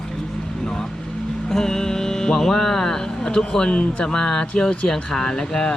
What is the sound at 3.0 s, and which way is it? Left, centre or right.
Speech, left.